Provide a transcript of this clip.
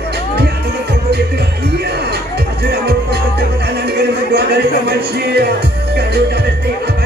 Ya, nomor punggung itulah iya sudah merupakan pertahanan ke nomor 2 dari pemain Garuda Besti.